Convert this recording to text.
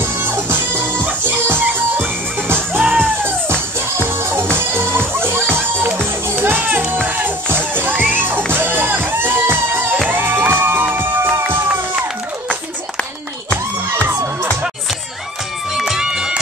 Listen to any advice.